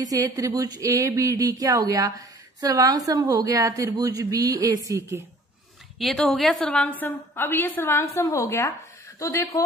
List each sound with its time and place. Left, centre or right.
0.0 s speech: right
5.9 s a woman's voice: centre
6.6 s a woman's voice: centre; by 9.6 s left